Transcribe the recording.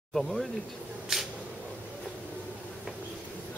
Wel mooi dit.